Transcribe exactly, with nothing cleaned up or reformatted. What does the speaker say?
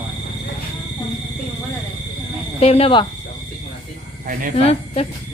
เต็มได้บ่ ภายใน เออจะ